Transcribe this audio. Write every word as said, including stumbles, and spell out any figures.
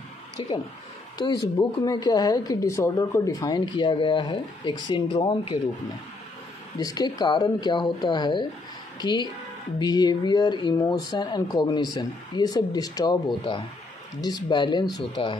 ठीक है ना। तो इस बुक में क्या है कि डिसऑर्डर को डिफाइन किया गया है एक सिंड्रोम के रूप में, जिसके कारण क्या होता है कि behaviour, emotion and cognition ये सब डिस्टर्ब होता है, डिसबैलेंस होता है।